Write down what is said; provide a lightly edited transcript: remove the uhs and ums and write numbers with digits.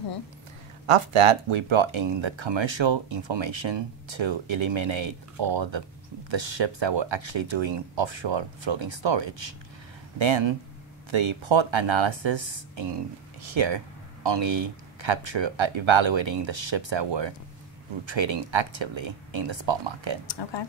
After that, we brought in the commercial information to eliminate all the ships that were actually doing offshore floating storage. Then the port analysis in here only capture evaluating the ships that were trading actively in the spot market. Okay.